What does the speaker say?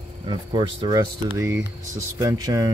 And of course the rest of the suspension.